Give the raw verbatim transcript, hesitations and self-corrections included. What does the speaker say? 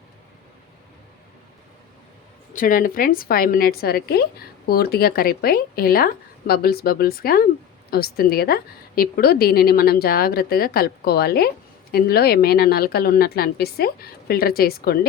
చూడండి friends, five minutes వరకు పూర్తిగా కరిగిపోయి ఇలా బబుల్స్ బబుల్స్గా వస్తుంది కదా. ఇప్పుడు దీనిని మనం జాగ్రత్తగా కలుపుకోవాలి. ఇందులో ఏమైనా నలకలు ఉన్నట్లు అనిపిస్తే ఫిల్టర్ చేసుకోండి.